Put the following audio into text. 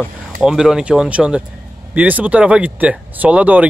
11, 12, 13, 14. Birisi bu tarafa gitti. Sola doğru.